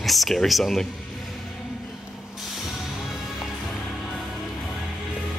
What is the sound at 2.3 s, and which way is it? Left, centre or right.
Music, centre.